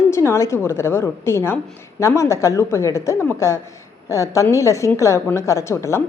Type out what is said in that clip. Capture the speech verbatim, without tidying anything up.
அஞ்சு நாளைக்கு ஒரு தடவை ரொட்டீனாக நம்ம அந்த கல்லுப்பை எடுத்து நம்ம க தண்ணியில் சிங்கில் ஒன்று கரைச்சி விட்டலாம்.